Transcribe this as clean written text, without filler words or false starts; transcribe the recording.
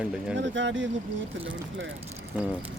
ഞണ്ട്. അങ്ങനെ ചാടി അങ്ങ് പോകത്തില്ല, മനസ്സിലായോ?